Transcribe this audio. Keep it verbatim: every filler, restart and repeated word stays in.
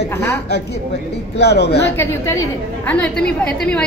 Aquí, aquí, pues, y claro, vea. No, es que si usted dice, ah, no, este es mi, este es mi.